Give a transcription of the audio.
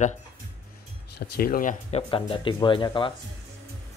Đây, sạch sẽ luôn nha, góc cạnh đẹp tuyệt vời nha các bác.